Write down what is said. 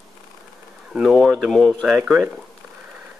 nor the most accurate.